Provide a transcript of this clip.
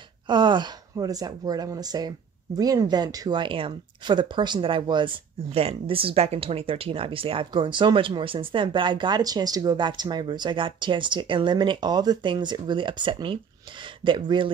what is that word I want to say? Reinvent who I am for the person that I was then. This is back in 2013, obviously. I've grown so much more since then, but I got a chance to go back to my roots. I got a chance to eliminate all the things that really upset me, that really